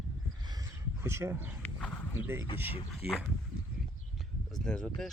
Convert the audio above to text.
Хоча деякі ще є. Знизу теж.